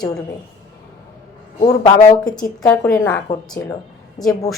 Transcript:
চড়বে। ওর বাবা ওকে চিৎকার করে না করছিল যে।